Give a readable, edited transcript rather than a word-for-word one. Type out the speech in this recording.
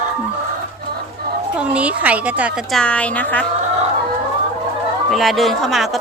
พวกนี้ไข่กระจายกระจายนะคะ เวลาเดินเข้ามาก็